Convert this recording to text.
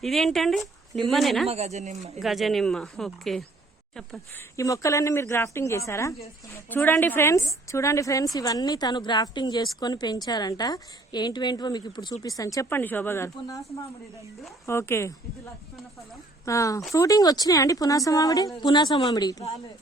ఇదేంటండి? నిమ్మనేనా? గజనిమ్మ. గజనిమ్మ. ఓకే, చెప్పండి. ఈ మొక్కలన్నీ మీరు గ్రాఫ్టింగ్ చేశారా? చూడండి ఫ్రెండ్స్, ఇవన్నీ తను గ్రాఫ్టింగ్ చేసుకొని పెంచారంట. ఏంటివేంటివో మీకు ఇప్పుడు చూపిస్తాను. చెప్పండి శోభ గారు. పునాస మామిడి రెండు. ఓకే. ఇది లక్ష్మణ ఫలం. ఫ్రూటింగ్ వచ్చినాయండి పునాస మామిడి? పునాస మామిడి.